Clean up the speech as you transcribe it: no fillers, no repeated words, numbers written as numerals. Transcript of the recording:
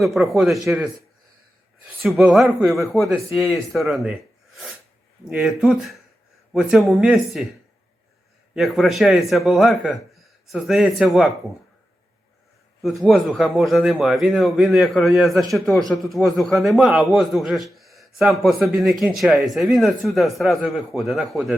Проходить через всю болгарку і виходить з цієї сторони. І тут, в цьому місці, як вращається болгарка, создається вакуум. Тут воздуха можна нема. Він як, за що того, що тут воздуха нема, а воздух же ж сам по собі не кінчається. Він отсюда сразу виходить, находить.